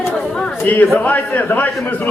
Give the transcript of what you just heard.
І давайте ми зрозуміємо.